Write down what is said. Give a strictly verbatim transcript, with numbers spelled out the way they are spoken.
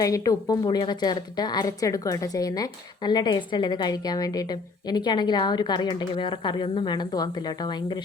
കഴിഞ്ഞിട്ട് ഉപ്പും പുളിയൊക്കെ ചേർത്തിട്ട് അരച്ചെടുക്കുക കേട്ടോ ചെയ്യുന്നത്. നല്ല ടേസ്റ്റല്ലേ ഇത് കഴിക്കാൻ വേണ്ടിയിട്ട്. എനിക്കാണെങ്കിൽ ആ ഒരു കറി ഉണ്ടെങ്കിൽ വേറെ കറിയൊന്നും വേണമെന്ന് തോന്നത്തില്ല കേട്ടോ. ഭയങ്കര.